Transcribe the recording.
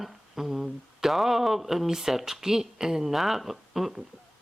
Do miseczki na